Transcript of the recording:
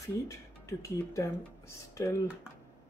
Feet to keep them still.